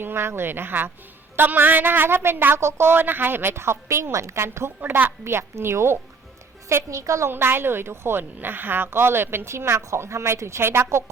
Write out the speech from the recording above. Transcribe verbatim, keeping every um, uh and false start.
มากเลยนะคะ ต่อมานะคะถ้าเป็น dark โกโก้นะคะ เห็นไหมท็อปปิ้งเหมือนกันทุกระเบียบนิ้ว เซตนี้ก็ลงได้เลยทุกคนนะคะ ก็เลยเป็นที่มาของทำไมถึงใช้ dark โกโก้